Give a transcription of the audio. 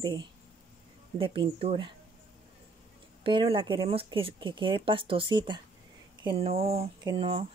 De pintura. Pero la queremos que quede pastosita, que no.